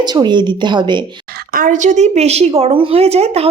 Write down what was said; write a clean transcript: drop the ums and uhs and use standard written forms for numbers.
ছড়িয়ে দিতে হবে। আর যদি বেশি গরম হয়ে যায় তাহলে।